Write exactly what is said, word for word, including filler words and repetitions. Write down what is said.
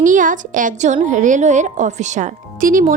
তিনি আজ একজন রেলওয়ের অফিসার। তিনি।